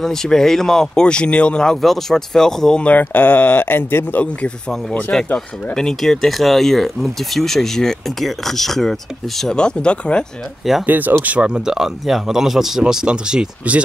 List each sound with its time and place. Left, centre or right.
0.0 s speech: centre
2.8 s speech: left
4.2 s speech: centre
5.1 s speech: centre
10.9 s speech: right